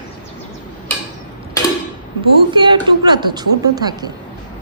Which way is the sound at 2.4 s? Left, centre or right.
Centre.